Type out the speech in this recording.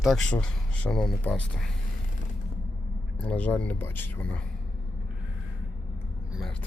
Так що, шановне панство, на жаль, не бачить вона мертва.